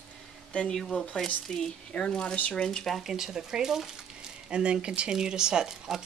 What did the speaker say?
Then you will place the air and water syringe back into the cradle and then continue to set up.